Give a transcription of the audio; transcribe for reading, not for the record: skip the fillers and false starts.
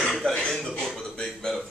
Got to end the book with a big metaphor.